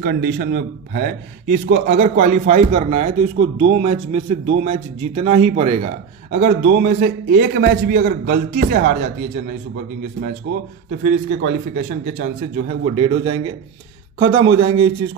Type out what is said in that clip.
Condition में है कि इसको अगर क्वालिफाई करना है तो इसको 2 मैच में से 2 मैच जीतना ही पड़ेगा। अगर 2 में से 1 मैच भी अगर गलती से हार जाती है चेन्नई सुपर किंग इस मैच को, तो फिर इसके क्वालिफिकेशन के चांसेस जो है वो डेड हो जाएंगे, खत्म हो जाएंगे। इस चीज़।